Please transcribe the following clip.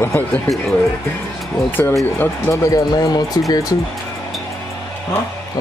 Wait, you don't tell me, don't they got a name on 2K2? Huh?